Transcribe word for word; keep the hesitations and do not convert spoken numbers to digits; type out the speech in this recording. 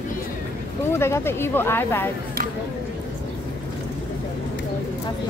Ooh, they got the evil eye bags. That's